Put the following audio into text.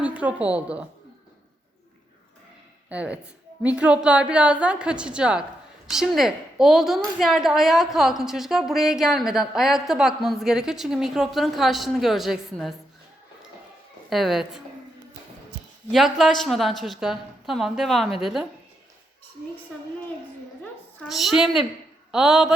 Mikrop oldu. Evet. Mikroplar birazdan kaçacak. Şimdi olduğunuz yerde ayağa kalkın çocuklar. Buraya gelmeden ayakta bakmanız gerekiyor. Çünkü mikropların kaçtığını göreceksiniz. Evet. Yaklaşmadan çocuklar. Tamam, devam edelim. Şimdi sabunu yediriyoruz. Sonra Şimdi aa.